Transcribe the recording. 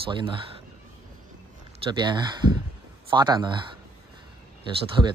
所以呢，这边发展的也是特别。